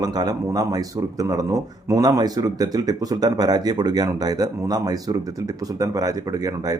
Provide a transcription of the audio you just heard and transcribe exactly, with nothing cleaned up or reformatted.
കാലം മൂന്നാം മൈസൂർ യുദ്ധം നടന്നു. മൂന്നാം മൈസൂർ യുദ്ധത്തിൽ ടിപ്പു സുൽത്താൻ പരാജയപ്പെടുകയാണ് ഉണ്ടായത്. മൂന്നാം മൈസൂർ യുദ്ധത്തിൽ ടിപ്പു സുൽത്താൻ പരാജയപ്പെടുകയാണ് ഉണ്ടായത്.